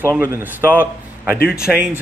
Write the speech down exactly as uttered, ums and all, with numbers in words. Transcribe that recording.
Longer than the stock. I do change.